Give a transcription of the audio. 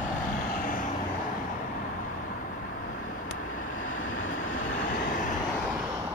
(no speech)